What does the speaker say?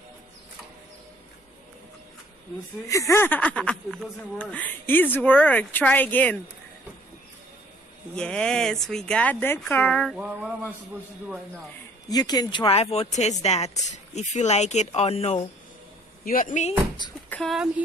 You see? It doesn't work. It's work. Try again. Yes, we got the car. So what am I supposed to do right now? You can drive or test that if you like it or no. You want me to come here?